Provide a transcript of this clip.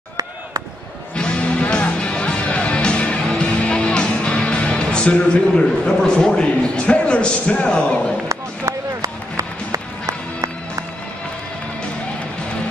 Center fielder, number 40, Taylor Stell.